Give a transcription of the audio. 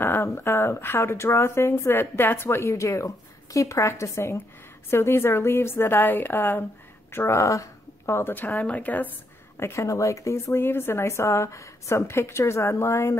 how to draw things, that's what you do. Keep practicing. So these are leaves that I draw all the time, I guess. I kind of like these leaves, and I saw some pictures online.